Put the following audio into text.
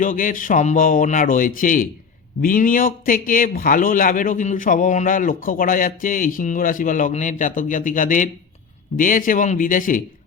সম্ভাবনা রয়েছে। বিনিয়োগ থেকে ভালো লাভেরও কিন্তু সম্ভাবনা লক্ষ্য করা যাচ্ছে এই সিংহ রাশি বা লগ্নের জাতক জাতিকাদের। দেশ এবং বিদেশে।